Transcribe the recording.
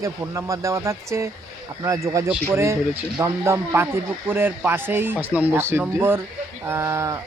Phone number দেওয়া থাকছে, আপনারা যোগাযোগ করে দমদম পাতিপুকুরের পাশেই 5 নম্বর 1 নম্বর।